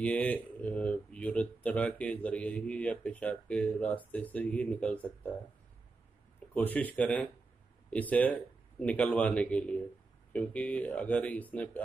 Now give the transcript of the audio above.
ये यूरेथ्रा के ज़रिए ही या पेशाब के रास्ते से ही निकल सकता है। कोशिश करें इसे निकलवाने के लिए, क्योंकि अगर इसने।